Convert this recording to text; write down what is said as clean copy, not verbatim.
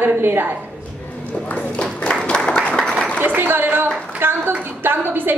लिएर आए। त्यस्तै गरेर कामको विषय।